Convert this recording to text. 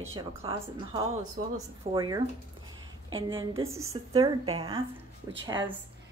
You have a closet in the hall as well as the foyer. And then this is the third bath, which has